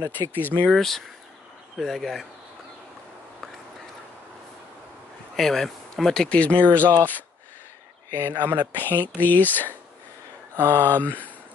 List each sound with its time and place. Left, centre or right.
0.0 s speech: left
0.7 s speech: centre
5.3 s speech: centre
6.2 s speech: left
8.1 s speech: right
8.8 s speech: left
10.6 s speech: right
11.1 s speech: left